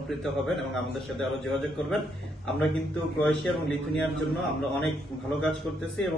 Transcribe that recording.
উপকৃত হবেন এবং আমাদের সাথে আরো যোগাযোগ করবেন। আমরা কিন্তু ক্রোয়েশিয়া এবং লিথুনিয়ার জন্য আমরা অনেক ভালো কাজ করতেছি এবং।